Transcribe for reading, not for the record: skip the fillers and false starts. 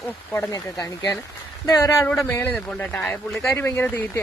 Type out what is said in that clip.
കുടഞ്ഞൊക്കെ കാണിക്കാൻ. ഇതേ ഒരാളൂടെ മേളിൽ നിൽപ്പുണ്ട് കേട്ടോ. പുള്ളിക്കാരി ഭയങ്കര തീറ്റ.